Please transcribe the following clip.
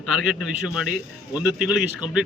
ಟಾರ್ಗೆಟ್ನ issue ಮಾಡಿ ಒಂದು ತಿಂಗಳಿಗೆ ಇಷ್ಟು ಕಂಪ್ಲೀಟ್.